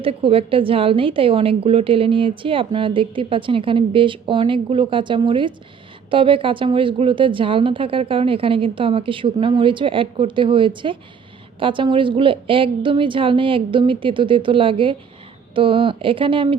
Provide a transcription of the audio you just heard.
খুব একটা ঝাল নেই, তাই অনেকগুলো টেলে নিয়েছি। আপনারা দেখতেই পাচ্ছেন এখানে বেশ অনেকগুলো কাঁচামরিচ। তবে কাঁচামরিচগুলোতে ঝাল না থাকার কারণে এখানে কিন্তু আমাকে শুকনা মরিচও অ্যাড করতে হয়েছে। কাঁচামরিচগুলো একদমই ঝাল নেই, একদমই তেতো তেতো লাগে। তো এখানে আমি